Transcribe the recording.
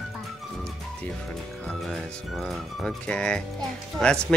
Different color as well. Okay. Let's make.